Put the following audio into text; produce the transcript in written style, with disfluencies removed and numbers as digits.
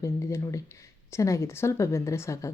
ಬೆಂದಿದೆ ನೋಡಿ, ಚೆನ್ನಾಗಿದೆ. ಸ್ವಲ್ಪ ಬೆಂದರೆ ಸಾಕಾಗುತ್ತೆ.